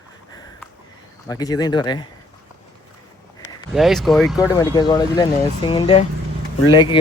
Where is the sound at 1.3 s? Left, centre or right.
Centre.